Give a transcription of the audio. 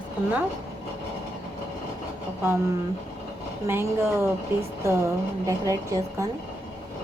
చేసుకుందాం. ఒక mango పీస్తో decorate చేసుకొని.